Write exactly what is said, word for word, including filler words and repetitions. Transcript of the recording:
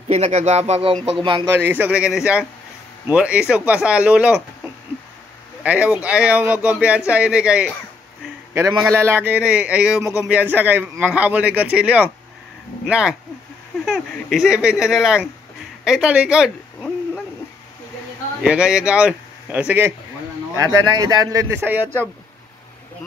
Pinakagwapa kong pagumangkon. Isog lagi ni siya. Isog pa sa lulo. Ayaw, ayaw mo kumpiyansa ini kay kada mga lalaki ini, ayaw mo kumpiyansa kay manghabol ni Kutsilyo. Na. Isipin niyo na lang. Ay, talikod. Yaga yaga. O sige. Ata nang i-download ni sa YouTube.